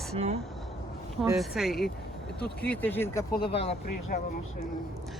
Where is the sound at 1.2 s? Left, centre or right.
Centre.